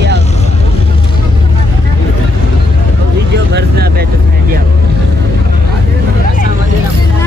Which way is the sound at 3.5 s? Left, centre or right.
Right.